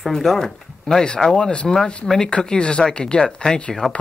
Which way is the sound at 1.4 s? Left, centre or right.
Left.